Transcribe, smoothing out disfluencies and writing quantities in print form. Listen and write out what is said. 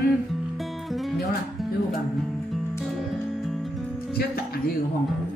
嗯，有了，最后干嘛？这大的一个黄瓜。